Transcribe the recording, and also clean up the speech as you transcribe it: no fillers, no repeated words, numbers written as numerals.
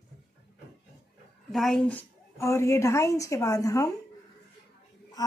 2.5 inch, और ये 2.5 inch के बाद हम।